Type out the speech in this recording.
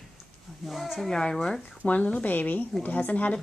Lots of yard work. One little baby who hasn't had a